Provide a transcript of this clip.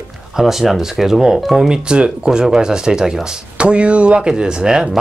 話なんですけれども、この3つご紹介させていただきます。というわけでですね、